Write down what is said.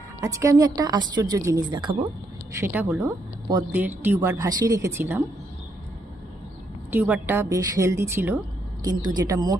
আজকে আমি একটা আশ্চর্য জিনিস দেখাবো, সেটা হলো পদ্মের টিউবার ভাসিয়ে রেখেছিলাম। টিউবারটা বেশ হেলদি ছিল, কিন্তু যেটা মোটা।